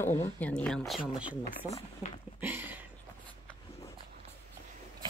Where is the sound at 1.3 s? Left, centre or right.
Left.